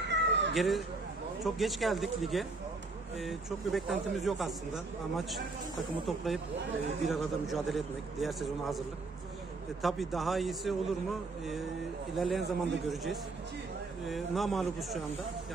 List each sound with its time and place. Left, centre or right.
0.1 s cat: right
0.6 s speech: centre
12.2 s speech: centre